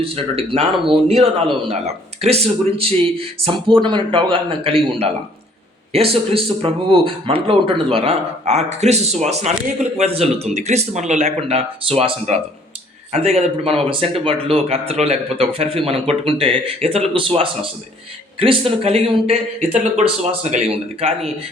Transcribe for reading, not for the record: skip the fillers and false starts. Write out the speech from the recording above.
చూసినటువంటి జ్ఞానము నీలో నాలో ఉండాలి. క్రీస్తుని గురించి సంపూర్ణమైన అవగాహన కలిగి ఉండాలి. యేసు క్రీస్తు ప్రభువు మనలో ఉండటం ద్వారా ఆ క్రీస్తు సువాసన అనేకులకు వెదజల్లుతుంది. క్రీస్తు మనలో లేకుండా సువాసన రాదు. అంతే కదా. ఇప్పుడు మనం ఒక సెంటు బాటిల్, ఒక అత్తరు, లేకపోతే ఒక పెర్ఫ్యూమ్ మనం కొట్టుకుంటే ఇతరులకు సువాసన వస్తుంది. క్రీస్తును కలిగి ఉంటే ఇతరులకు కూడా సువాసన కలిగి ఉంటుంది. కానీ